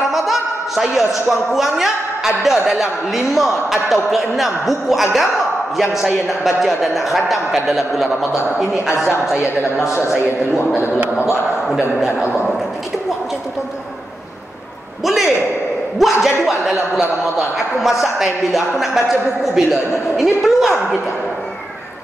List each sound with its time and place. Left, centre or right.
0.1 s a man's voice: centre
11.1 s a man's voice: left
15.0 s a man's voice: centre